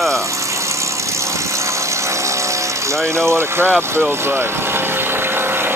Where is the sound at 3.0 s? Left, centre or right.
Centre.